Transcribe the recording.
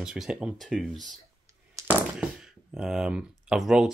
So he's hit on 2s. I've rolled